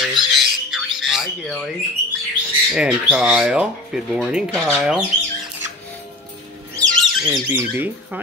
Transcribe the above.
Hi, Gilly. And Kyle. Good morning, Kyle. And BB. Hi,